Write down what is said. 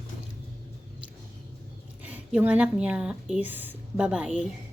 Yung anak niya is babae.